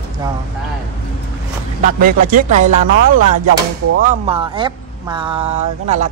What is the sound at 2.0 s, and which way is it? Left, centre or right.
Speech, right.